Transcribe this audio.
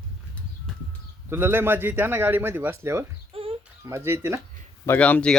तुला लय मजा येते ना गाडीमध्ये बसल्यावर? मजा येते ना? बघा आमची.